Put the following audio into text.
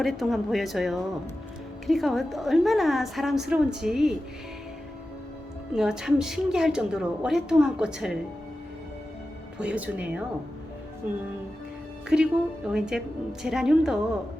오랫동안 보여줘요. 그러니까 얼마나 사랑스러운지 참 신기할 정도로 오랫동안 꽃을 보여주네요. 그리고 이제 제라늄도.